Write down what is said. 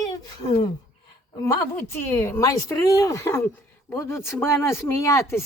Мабуть, і майстри будуть з мене сміятися.